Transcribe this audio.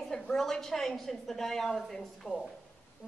Have really changed since the day I was in school.